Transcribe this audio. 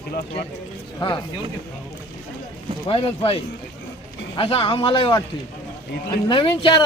हा, व्हायलाच पाहिजे असं आम्हालाही वाटते. आणि नवीन चार.